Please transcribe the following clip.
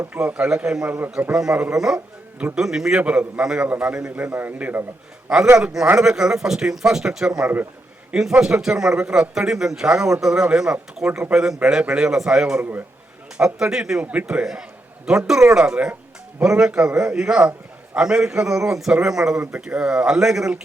Hotel ಕಡಲೆಕಾಯಿ ಮಾರಿದ್ರು, ಕಬ್ಬಣ ಮಾರಿದ್ರೂ ದುಡ್ಡು ನಿಮಗೆ ಬರೋದು, ನನಗಲ್ಲ. ನಾನೇನಿಲ್ಲ, ನಾನು ಅಂಗಡಿ ಇಡಲ್ಲ. ಆದರೆ ಅದಕ್ಕೆ ಮಾಡಬೇಕಾದ್ರೆ ಫಸ್ಟ್ ಇನ್ಫ್ರಾಸ್ಟ್ರಕ್ಚರ್ ಮಾಡಬೇಕು. ಇನ್ಫ್ರಾಸ್ಟ್ರಕ್ಚರ್ ಮಾಡ್ಬೇಕಾದ್ರೆ 10 ಅಡಿ ನನ್ನ ಜಾಗ ಹೊಟ್ಟೋದ್ರೆ ಅಲ್ಲೇನು 10 ಕೋಟಿ ರೂಪಾಯಿದೇನು ಬೆಳೆ ಬೆಳೆಯಲ್ಲ ಸಾಯೋವರೆಗೂ. 10 ಅಡಿ ನೀವು ಬಿಟ್ಟರೆ ದೊಡ್ಡ ರೋಡ್ ಆದರೆ ಬರಬೇಕಾದ್ರೆ, ಈಗ ಅಮೇರಿಕಾದವರು ಒಂದು ಸರ್ವೆ ಮಾಡಿದ್ರಂತೆ ಅಲ್ಲೇಗಿರಲ್ಲಿ.